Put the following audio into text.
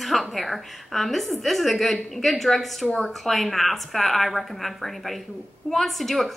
out there. This is a good drugstore clay mask that I recommend for anybody who wants to do a